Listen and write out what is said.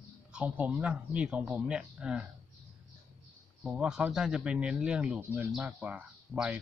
ของผมนะมีดของผมเนี่ย ผมว่าเขาน่าจะไปเน้นเรื่องหลูบเงินมากกว่าใบ